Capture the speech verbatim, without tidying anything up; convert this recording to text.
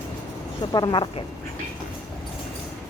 Supermarket.